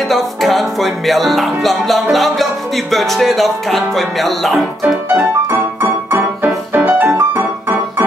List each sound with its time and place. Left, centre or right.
0.1 s music: centre
4.8 s music: right